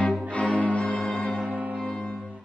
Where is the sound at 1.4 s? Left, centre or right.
Right.